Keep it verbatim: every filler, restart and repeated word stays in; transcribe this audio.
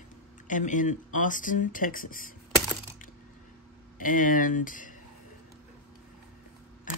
am in Austin, Texas, and I